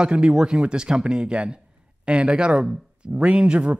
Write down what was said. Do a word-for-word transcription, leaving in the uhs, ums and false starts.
Not gonna be working with this company again. And I got a range of